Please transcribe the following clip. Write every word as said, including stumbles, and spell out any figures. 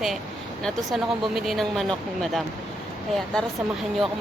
Kasi natusan akong bumili ng manok ni Madam. Kaya tara, samahan niyo ako.